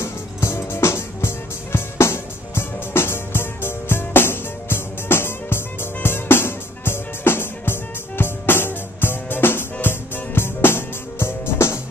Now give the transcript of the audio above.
(no speech)